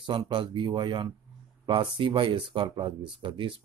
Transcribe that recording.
One plus b y one plus c by a square plus b square. This.